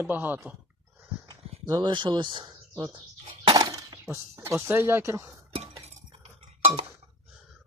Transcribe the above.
Небагато. Залишилось от ось цей якір. От.